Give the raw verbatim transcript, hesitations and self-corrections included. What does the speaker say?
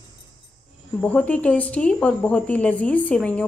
बहुत ही टेस्टी और बहुत ही लजीज सेवइयों।